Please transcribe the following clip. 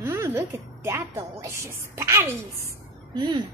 Look at that delicious patties.